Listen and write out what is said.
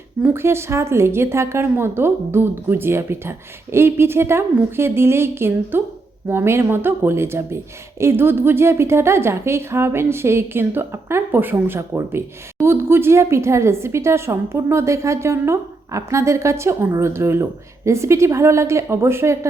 মুখে স্বাদ লেগে থাকার মতো দুধ গুজিয়া পিঠা। এই পিঠেটা মুখে দিলেই কিন্তু মমের মতো গলে যাবে। এই দুধ গুজিয়া পিঠাটা যাকেই খাওয়াবেন সেই কিন্তু আপনার প্রশংসা করবে। দুধ গুজিয়া পিঠার রেসিপিটা সম্পূর্ণ দেখার জন্য আপনাদের কাছে অনুরোধ রইল। রেসিপিটি ভালো লাগলে অবশ্যই একটা